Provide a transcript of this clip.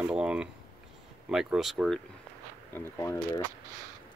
Standalone micro squirt in the corner there.